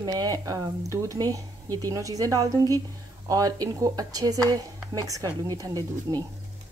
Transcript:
मैं दूध में ये तीनों चीज़ें डाल दूँगी और इनको अच्छे से मिक्स कर लूँगी ठंडे दूध में।